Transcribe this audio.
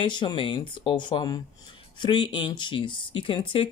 Measurement of 3 inches. You can take